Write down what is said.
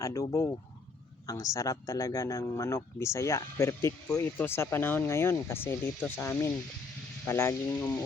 Adobo. Ang sarap talaga ng manok Bisaya. Perfect po ito sa panahon ngayon kasi dito sa amin palaging.